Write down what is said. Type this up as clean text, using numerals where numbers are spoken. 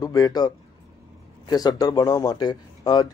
Better કે સદ્ધર બનાવવા માટે.